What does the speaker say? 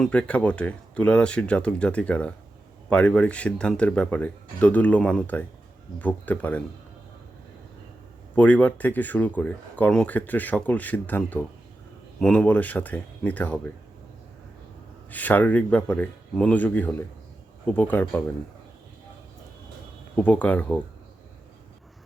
প্রেক্ষাপটে তুলারাশির জাতক জাতিকারা পারিবারিক সিদ্ধান্তের ব্যাপারে দোদুল্যমানতায় ভুগতে পারেন। পরিবার থেকে শুরু করে কর্মক্ষেত্রের সকল সিদ্ধান্ত মনোবলের সাথে নিতে হবে। শারীরিক ব্যাপারে মনোযোগী হলে উপকার পাবেন। উপকার হোক।